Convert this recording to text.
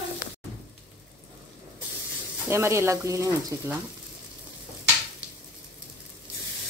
இதே மாதிரி எல்லா குழியிலையும் வச்சுக்கலாம்.